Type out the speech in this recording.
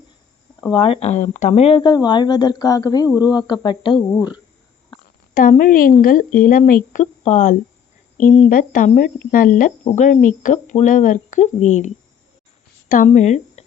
தமிழர்கள் வாழ்வதற்காகவே உருவாக்கப்பட்ட ஊர். தமிழ் எங்கள் இளமைக்குப் பால். இன்பத் தமிழ்நல்ல புகழ்மிக்க புலவர்க்கு வேல். தமிழ்.